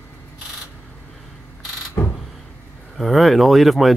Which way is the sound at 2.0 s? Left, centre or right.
Left.